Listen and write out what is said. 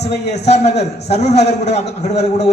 SR Nagar, Saroor Nagar కూడా అక్కడి వరకు కూడా.